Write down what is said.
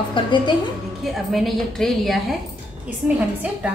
Of कर देते हैं। देखिए अब मैंने ये ट्रे लिया है, इसमें हम इसे।